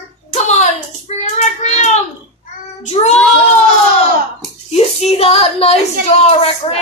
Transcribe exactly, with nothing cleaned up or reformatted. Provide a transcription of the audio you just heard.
Come on, Spriggan Requiem! Draw! You see that nice draw, Requiem?